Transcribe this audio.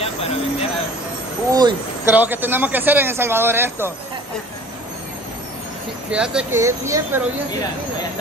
Para venderla. Uy, creo que tenemos que hacer en El Salvador esto. Sí, fíjate que es bien, pero bien sencillo.